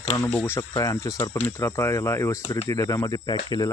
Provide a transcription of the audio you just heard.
मित्रांनो, बघू शकताय, आमचे सर्पमित्र आता याला व्यवस्थितरित्या डब्यामध्ये पॅक केलेला.